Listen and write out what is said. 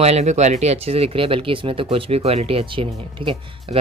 Mobile में भी quality अच्छी से दिख रही है, बल्कि इसमें तो कुछ भी क्वालिटी अच्छी नहीं है, ठीक है। अगर।